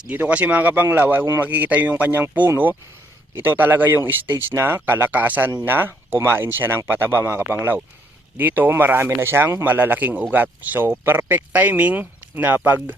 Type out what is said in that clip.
Dito kasi mga kapanglaw, ay kung makikita yung kanyang puno, ito talaga yung stage na kalakasan na kumain siya ng pataba mga kapanglaw. Dito marami na siyang malalaking ugat. So perfect timing na pag